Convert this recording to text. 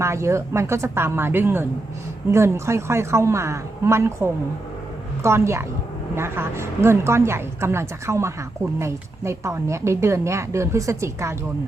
มาเยอะมันก็จะตามมาด้วยเงิน เงินค่อยๆเข้ามามั่นคง ก้อนใหญ่นะคะ เงินก้อนใหญ่กำลังจะเข้ามาหาคุณในตอนนี้ในเดือนนี้เดือนพฤศจิกายน